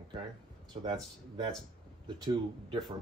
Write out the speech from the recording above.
Okay, so that's the two different